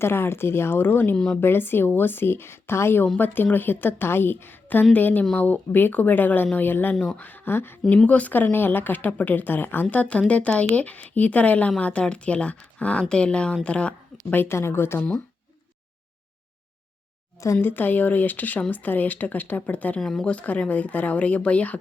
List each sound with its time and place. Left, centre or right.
0.0 s speech: left
1.1 s speech: centre
1.4 s speech: left
7.9 s a woman's voice: centre
14.4 s speech: left
17.6 s speech: left
20.0 s speech: centre
20.2 s speech: left